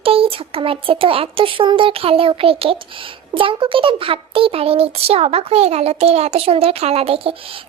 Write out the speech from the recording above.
ছক্কা মারছে। তো এত সুন্দর খেলে ও ক্রিকেট। জাংকুক এটা ভাবতেই পারেনি, সে অবাক হয়ে গেল তের এত সুন্দর খেলা দেখে।